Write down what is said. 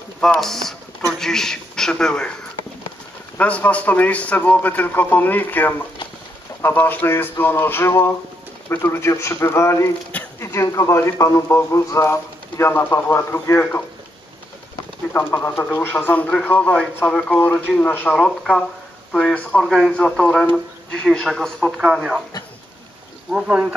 Was tu dziś przybyłych. Bez was to miejsce byłoby tylko pomnikiem, a ważne jest, by ono żyło, by tu ludzie przybywali i dziękowali Panu Bogu za Jana Pawła II. Witam pana Tadeusza z Andrychowa i całe koło rodzinne Szarotka, które jest organizatorem dzisiejszego spotkania. Główną